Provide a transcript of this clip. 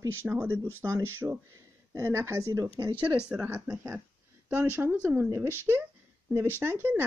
پیشنهاد دوستانش رو نپذیرفت؟ یعنی چرا استراحت نکرد؟ دانش آموزمون نوشتن که.